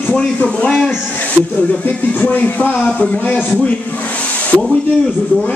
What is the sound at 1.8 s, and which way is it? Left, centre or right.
Speech, left.